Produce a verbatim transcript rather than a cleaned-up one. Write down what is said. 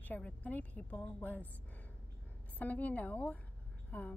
Shared with many people was, some of you know, um,